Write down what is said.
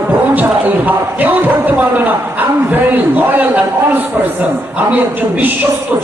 বউ ছাড়া এই হাত কেউ ধরতে পারবে না। I am very loyal and honest person. আমি একজন বিশ্বস্ত।